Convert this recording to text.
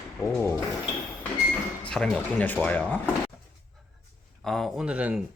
오, 사람이 없군요. 좋아요. 오늘은.